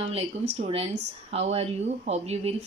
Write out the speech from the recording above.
Assalamualaikum students, how are you? Hope you will.